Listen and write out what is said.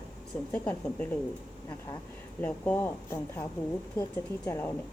สวมเสื้อกันฝนไปเลยนะคะ แล้วก็รองเท้าบูทเพื่อจะที่จะเราเนี่ย